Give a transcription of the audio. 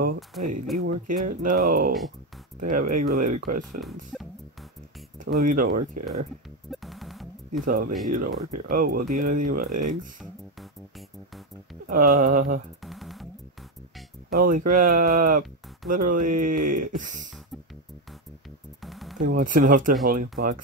Oh, hey, do you work here? No. They have egg-related questions. Tell them you don't work here. You tell me you don't work here. Oh, well, do you know anything about eggs? Holy crap! Literally! They want to know if they're holding a box.